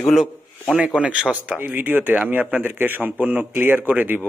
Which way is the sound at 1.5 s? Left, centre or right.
Right.